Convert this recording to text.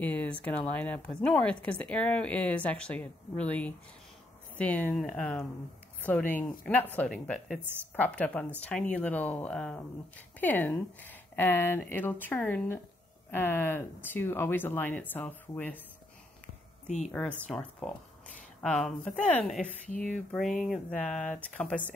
is going to line up with north, because the arrow is actually a really thin floating, not floating, but it's propped up on this tiny little pin, and it'll turn to always align itself with the Earth's North Pole. But then if you bring that compass